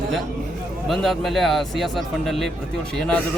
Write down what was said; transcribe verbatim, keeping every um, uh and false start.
ಇದೆ. ಬಂದಾದಮೇಲೆ ಆ C S R ಫಂಡಲ್ಲಿ ಪ್ರತಿ ವರ್ಷ ಏನಾದರೂ.